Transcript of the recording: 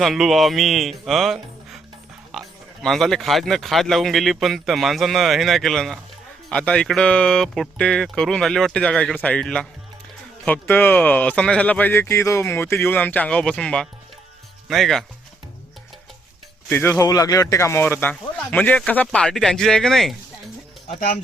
आणलो बाबा मी हं? माणसाला खाज ना खाज लागून गेली, पण माणसानं हे नाही केलं ना. आता इकडं पोट्टे करून राहिले वाटते जागा इकडं साईडला. फक्त असं नाही झालं पाहिजे की तो मोती येऊन आमच्या अंगावर बसून बा, नाही का? तेजस भाऊ लागले वाटते कामावर आता. म्हणजे कसा, पार्टी त्यांचीच आहे की नाही? आता.